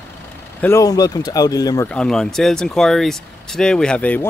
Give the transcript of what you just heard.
Hello and welcome to Audi Limerick Online Sales Inquiries. Today we have a